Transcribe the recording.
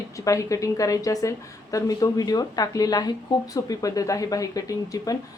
बाही कटिंग करायची असेल तर मी तो व्हिडिओ टाकलेला आहे. खूप सोपी पद्धत आहे बाही कटिंगची पण.